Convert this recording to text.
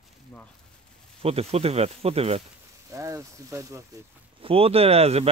Na. Futi, futi vet, futi vet. E, si bëj duar keq. Futi re, si.